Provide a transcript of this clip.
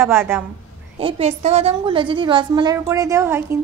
বাদাম। এই পেস্তা বাদামগুলো যদি রসমালাইয়ের উপরে দেওয়া হয় কিন্তু।